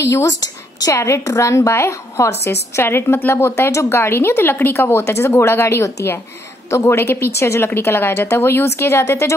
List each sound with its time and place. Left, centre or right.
0.0 s a woman's voice: left